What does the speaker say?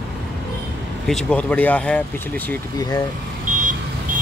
Pitch बहुत बढ़िया है, पिछली सीट भी है।